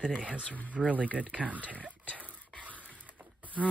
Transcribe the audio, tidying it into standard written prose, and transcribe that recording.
That it has really good contact.